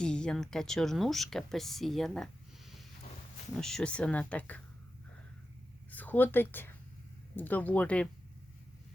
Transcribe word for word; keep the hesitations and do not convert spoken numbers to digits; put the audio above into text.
Сіянка, чорнушка посіяна. Ну, щось вона так сходить доволі.